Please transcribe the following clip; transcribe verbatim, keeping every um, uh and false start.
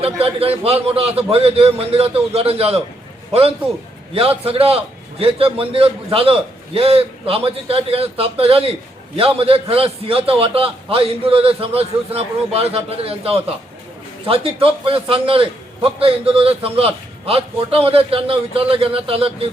त्या ठिकाणी फार मोठं असं भव्य दिव्य मंदिराचं उद्घाटन झालं. परंतु या सगळ्या जे जे मंदिर झालं, जे रामाची त्या ठिकाणी स्थापना झाली, यामध्ये खरा सिंहाचा वाटा हा हिंदू हृदय सम्राट शिवसेना प्रमुख बाळासाहेब ठाकरे यांचा होता. छाती ठोकपणे सांगणारे फक्त हिंदू हृदय सम्राट. आज कोर्टामध्ये त्यांना विचारलं घेण्यात आलं की.